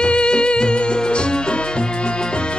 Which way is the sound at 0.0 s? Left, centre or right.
Left.